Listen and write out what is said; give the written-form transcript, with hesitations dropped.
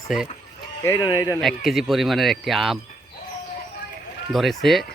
1 KG পরিমাণের একটি আম ধরেছে।